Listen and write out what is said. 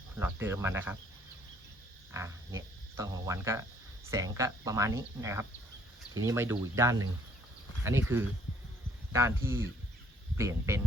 หลอดเดิมมันนะครับ เนี่ยตอนกลางวันก็แสงก็ประมาณนี้นะครับ ทีนี้มาดูอีกด้านหนึ่ง อันนี้คือ ด้านที่ เปลี่ยนเป็น